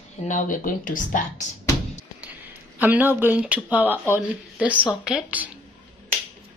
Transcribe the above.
And now we're going to start. I'm now going to power on the socket.